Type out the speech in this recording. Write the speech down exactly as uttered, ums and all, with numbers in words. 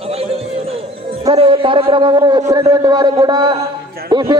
సరే, కార్యక్రమము వచ్చినటువంటి వారికి కూడా టిఫిన్.